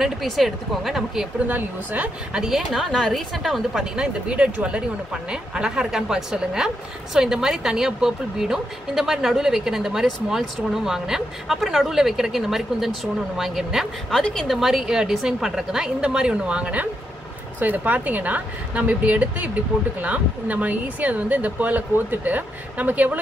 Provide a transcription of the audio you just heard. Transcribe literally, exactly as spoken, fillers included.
ரெண்டு பீஸே எடுத்துக்கோங்க, நமக்கு எப்படி இருந்தாலும் யூஸ். அது ஏன்னா நான் ரீசெண்டாக வந்து பார்த்தீங்கன்னா இந்த பீடட் ஜுவல்லரி ஒன்று பண்ணேன். அழகாக இருக்கான்னு பார்த்து சொல்லுங்கள். ஸோ இந்த மாதிரி தனியாக பர்பிள் பீடும், இந்த மாதிரி நடுவில் வைக்கிற இந்த மாதிரி ஸ்மால் ஸ்டோனும் வாங்கினேன். அப்புறம் நடுவில் வைக்கிறதுக்கு இந்த மாதிரி குந்தன் ஸ்டோன் ஒன்று வாங்கியிருந்தேன். அதுக்கு இந்த மாதிரி டிசைன் பண்ணுறதுக்கு தான் இந்த மாதிரி ஒன்று வாங்கினேன். ஸோ இதை பார்த்தீங்கன்னா நம்ம இப்படி எடுத்து இப்படி போட்டுக்கலாம். நம்ம ஈஸியாக அது வந்து இந்த பேர்லை கோத்துட்டு நமக்கு எவ்வளோ